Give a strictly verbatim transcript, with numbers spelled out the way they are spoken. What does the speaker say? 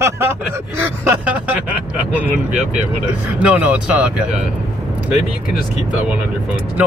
That one wouldn't be up yet, would it? No, no, it's not up yet. Yeah. Maybe you can just keep that one on your phone. No.